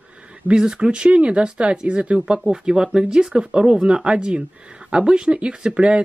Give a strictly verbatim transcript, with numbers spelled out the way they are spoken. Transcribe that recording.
Без исключения достать из этой упаковки ватных дисков ровно один. Обычно их цепляет.